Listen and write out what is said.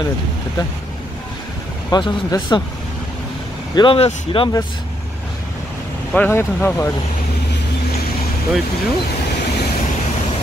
됐다. 아, 쳤으면 됐어. 일하면 됐어. 일하면 됐어. 빨리 삼계탕 사러 가야지. 너무 이쁘죠?